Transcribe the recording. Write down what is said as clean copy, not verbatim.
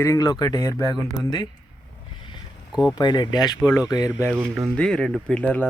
స్టీరింగ్లో ఒకటి air bag ఉంటుంది. Co pilot dash బోర్డ్లో ఒక ఎయిర్ బ్యాగ్ ఉంటుంది. రెండు పిల్లర్ల.